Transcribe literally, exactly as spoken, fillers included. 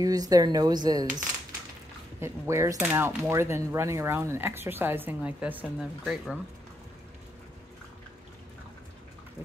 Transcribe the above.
Use their noses. It wears them out more than running around and exercising like this in the great room.